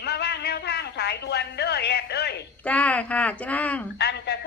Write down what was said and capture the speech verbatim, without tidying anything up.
มาวางแนวทางสายด่วนเด้อแอดเอ้ย จ้าค่ะเจ๊นาง อันก็